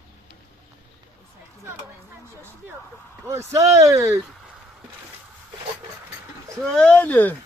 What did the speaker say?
اوی سیل. سیل.